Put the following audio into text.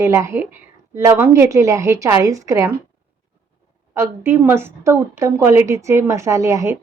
आहे. लवंग घेतलेले आहे 40 ग्रॅम. अगदी मस्त उत्तम क्वालिटीचे मसाले आहेत.